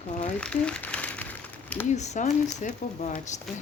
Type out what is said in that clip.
Хайте і самі все побачите.